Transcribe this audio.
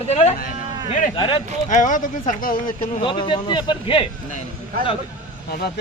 देणार आहे? घे रे. अरे तू नाही हो, तुम्ही सांगता 91. तो बी देत नाही, पण घे. नाही. जाऊ दे. आता.